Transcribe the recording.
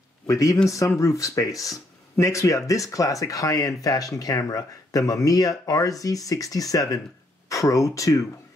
With even some roof space. Next we have this classic high-end fashion camera, the Mamiya RZ67 Pro 2.